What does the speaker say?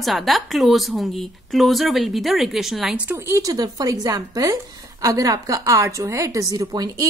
ज्यादा क्लोज होंगी। Closer will be the regression lines to each other. For example, अगर आपका आर जो है it is 0.8।